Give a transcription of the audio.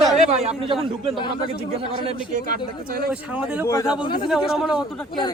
ভাই, আপনি যখন ঢুকলেন তখন আপনাকে জিজ্ঞাসা করেন আপনি কে কার্ড দেখতে চান? ওই সাংবাদিক কথা বলতেছি না, ওরা মানে অতটা কেয়ার।